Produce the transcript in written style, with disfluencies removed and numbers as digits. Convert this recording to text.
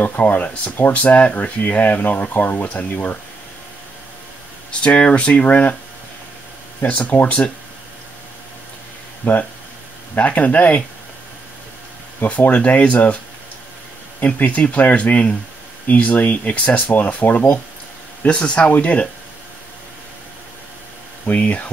Car that supports that, or if you have an older car with a newer stereo receiver in it that supports it. But back in the day, before the days of MP3 players being easily accessible and affordable, this is how we did it. We